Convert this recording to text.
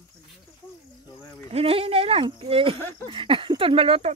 So there we Hinahinay lang. Ito maluto.